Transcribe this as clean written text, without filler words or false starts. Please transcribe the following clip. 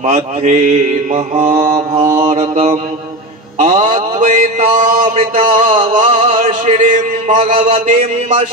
मध्ये महाभारतम् अद्वैतामृतवर्षिणीं भगवतीं।